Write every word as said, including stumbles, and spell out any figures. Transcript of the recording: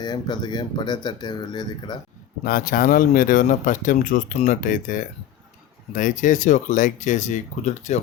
ఏం పెద్దగా ఏం పడేటట్టు ఏమీ లేదు ఇక్కడ. నా ఛానల్ మీరు ఏమైనా ఫస్ట్ టైం చూస్తున్నట్టయితే దయచేసి ఒక లైక్ చేసి, కుదిరితే.